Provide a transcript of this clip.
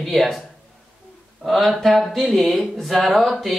است. تبدیل ذرات.